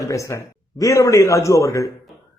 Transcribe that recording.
பேசுறேன். வீரமணி ராஜு அவர்கள்.